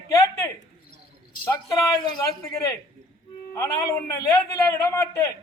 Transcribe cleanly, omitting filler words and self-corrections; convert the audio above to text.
கேட்டு சக்கராயுதம் நடத்துகிறேன். ஆனால் உன்னை லேசிலே விடமாட்டேன்.